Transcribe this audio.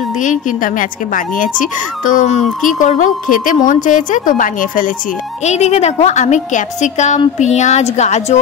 দিয়েই কিন্তু আমি আজকে বানিয়েছি। তো কি করব, খেতে মন চেয়েছে তো বানিয়ে ফেলেছি। এইদিকে দেখো আমি ক্যাপসিকাম, পেঁয়াজ, গাজর।